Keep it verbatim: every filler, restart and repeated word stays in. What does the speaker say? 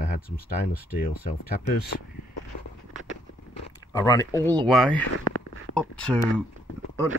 I had some stainless steel self-tappers. I ran it all the way up to